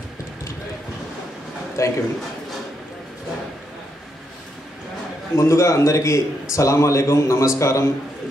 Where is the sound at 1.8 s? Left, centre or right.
Left.